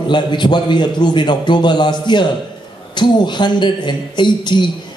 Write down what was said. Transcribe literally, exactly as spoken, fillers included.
Like which what we approved in October last year, two hundred eighty.